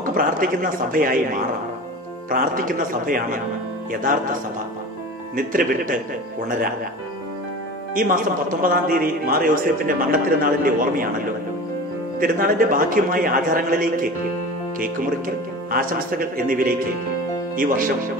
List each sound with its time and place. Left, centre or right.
0.0 s speech: right
5.3 s speech: right
7.9 s speech: right
12.2 s speech: right